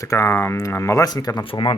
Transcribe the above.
Така малесенька, там формат.